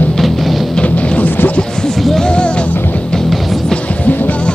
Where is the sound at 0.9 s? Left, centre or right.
Left.